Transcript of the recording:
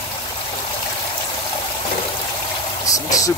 Some super